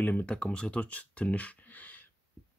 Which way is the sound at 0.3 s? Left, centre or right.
Left.